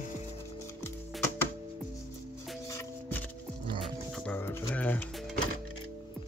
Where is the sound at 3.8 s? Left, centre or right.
Centre.